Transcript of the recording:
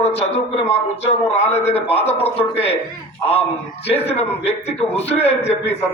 చదువుకుని మాకు ఉద్యోగం రాలేదని బాధపడుతుంటే ఆ చేసిన వ్యక్తికి ఉసురే అని చెప్పి.